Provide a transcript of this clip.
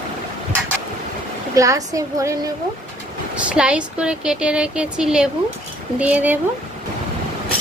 গ্লাসে ভরে নেব। স্লাইস করে কেটে রেখেছি লেবু দিয়ে দেব।